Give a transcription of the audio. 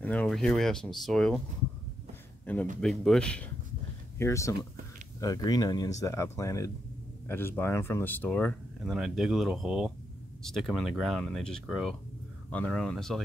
And then over here we have some soil and a big bush. Here's some green onions that I planted. I just buy them from the store and then I dig a little hole, stick them in the ground, and they just grow on their own. That's all.